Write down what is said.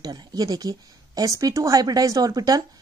ये देखिए sp2 hybridised orbital.